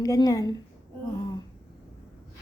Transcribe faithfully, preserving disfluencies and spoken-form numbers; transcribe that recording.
Ganyan. Oo.